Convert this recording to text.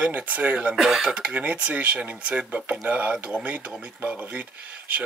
ונצא אל אנדרטת קריניצי שנמצאת בפינה הדרומית, דרומית מערבית של